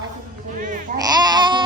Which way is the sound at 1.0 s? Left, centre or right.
Centre.